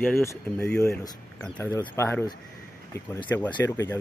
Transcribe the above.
Diarios en medio de los cantar de los pájaros y con este aguacero que ya.